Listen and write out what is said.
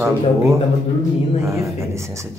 Que alguém tava dormindo aí, Ah, dá licença aqui.